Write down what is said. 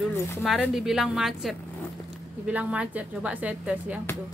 Dulu. Kemarin dibilang macet. Dibilang macet. Coba saya tes ya tuh.